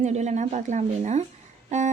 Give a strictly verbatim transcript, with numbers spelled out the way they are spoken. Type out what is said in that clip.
இந்த வீடியோவில் என்ன பார்க்கலாம் அப்படின்னா.